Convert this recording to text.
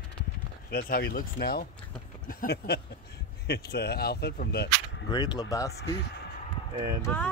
That's how he looks now. It's an outfit from the Great Lebowski. And this